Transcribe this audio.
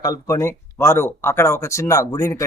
కలుపుకొని వారు అక్కడ ఒక చిన్న గుడిని.